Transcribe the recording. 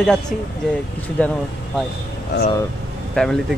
যাচ্ছি যে কিছু যেন হয়। ফ্যামিলিতে।